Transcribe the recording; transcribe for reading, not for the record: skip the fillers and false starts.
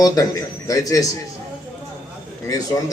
వద్దండి దయచేసి. మీ సొంత.